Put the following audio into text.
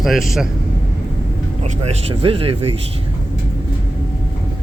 Można jeszcze wyżej wyjść.